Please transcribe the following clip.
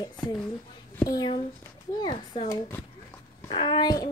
Soon. And yeah, so I am.